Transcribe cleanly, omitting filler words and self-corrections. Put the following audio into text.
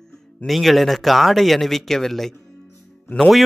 நீங்கள் எனக்கு ஆடை அணிவிக்கவில்லை. நோய்.